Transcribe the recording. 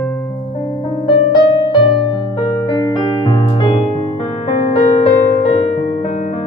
(no speech)